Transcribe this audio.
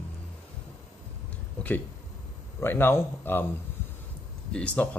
Okay, right now it is not